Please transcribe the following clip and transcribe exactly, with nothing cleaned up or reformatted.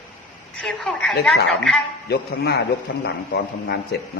前后台 เลขสาม 压条开。 ยกทั้งหน้ายกทั้งหลังตอนทำงานเสร็จ